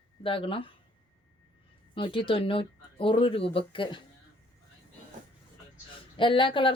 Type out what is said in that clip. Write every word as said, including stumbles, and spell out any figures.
ഇതാകണം നൂറ്റി തൊണ്ണൂറ് രൂപക്ക്. എല്ലാ കളർ.